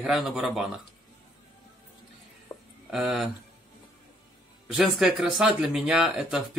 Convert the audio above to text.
Играю на барабанах. Женская краса для меня — это в